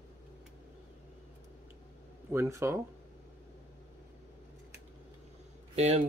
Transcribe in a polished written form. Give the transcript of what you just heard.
Windfall. And